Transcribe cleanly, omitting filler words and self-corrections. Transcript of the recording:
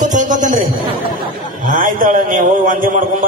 ಹೊಯ್ಕೋತೇನ್ರಿ. ಆಯ್ತಾಳ, ನೀವು ಹೋಗಿ ವಾಂತಿ ಮಾಡ್ಕೊಂಡ್.